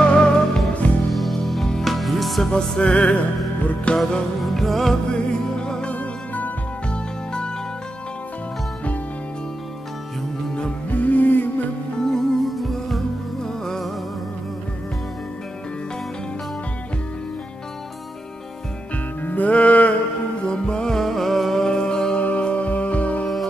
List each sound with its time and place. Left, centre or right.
0.0 s music: centre
1.1 s music: centre
2.5 s music: centre
4.4 s music: centre
5.1 s music: centre
5.9 s music: left
6.9 s music: centre
10.9 s music: left
12.0 s music: centre
19.2 s music: left
20.4 s music: centre